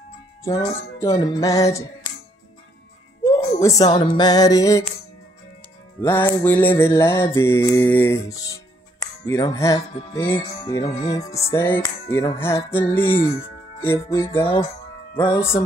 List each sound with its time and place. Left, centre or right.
1.0 s speech: centre
3.3 s music: centre
5.9 s speech: centre
10.8 s music: left
11.1 s speech: centre